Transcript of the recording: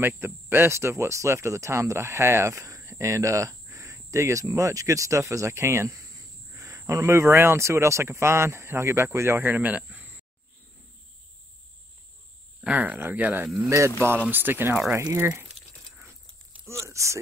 Make the best of what's left of the time that I have and dig as much good stuff as I can. I'm gonna move around, see what else I can find, and I'll get back with y'all here in a minute. All right, I've got a med bottom sticking out right here. Let's see.